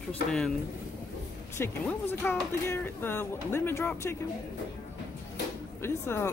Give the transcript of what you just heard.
Interesting chicken. What was it called, Degarrett? The lemon drop chicken? It's